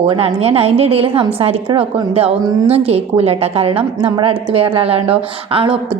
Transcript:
പോകണാണ്. ഞാൻ അതിന്റെ ഇടയിൽ സംസാരിക്കണമൊക്കെ ഉണ്ട്, ഒന്നും കേൾക്കൂല കേട്ടോ. കാരണം നമ്മുടെ അടുത്ത് വേറെ ആളുണ്ടോ, ആളൊപ്പം.